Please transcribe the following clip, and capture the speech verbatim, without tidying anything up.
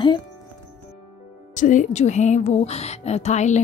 है। जो हैं वो थाईलैंड।